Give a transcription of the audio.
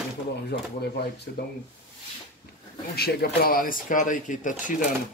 Ele falou, Joca, vou levar aí pra você dar um chega pra lá nesse cara aí que ele tá tirando.